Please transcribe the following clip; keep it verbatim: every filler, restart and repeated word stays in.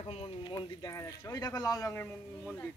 দেখো মন্দির দেখা যাচ্ছে, ওই দেখো লাল রঙের মন্দির।